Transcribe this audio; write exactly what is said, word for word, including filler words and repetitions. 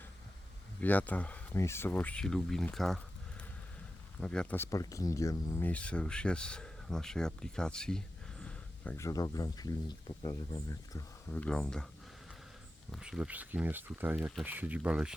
Wiata w miejscowości Lubinka. No, wiata z parkingiem. Miejsce już jest w naszej aplikacji. Także dogram filmik, pokażę Wam, jak to wygląda. No, przede wszystkim jest tutaj jakaś siedziba leśnictwa.